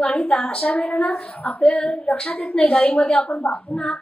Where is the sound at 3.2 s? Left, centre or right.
Left.